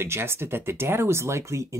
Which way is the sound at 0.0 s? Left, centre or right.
Right.